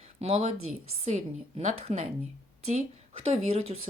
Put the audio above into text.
Молоді, сильні, натхненні, ті, хто вірить у